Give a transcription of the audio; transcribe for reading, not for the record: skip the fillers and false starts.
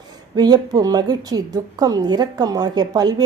வியப்பு, மகிழ்ச்சி, துக்கம், இரக்கம் ஆகிய பல்வேறு.